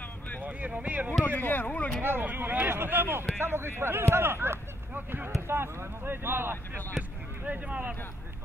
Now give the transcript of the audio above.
Mirno, mirno, mirno. Unog je Gero, unog je Gero. Ništa tamo! Samo ga isprati, samo isprati. Evo ti Ljuta, sam si, leđe mala. Leđe mala.